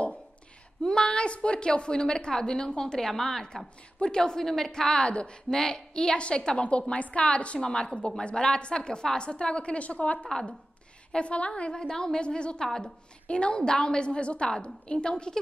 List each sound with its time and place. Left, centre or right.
0.8 s a woman's voice: left
4.0 s a woman's voice: left
11.7 s a woman's voice: centre
13.3 s a woman's voice: left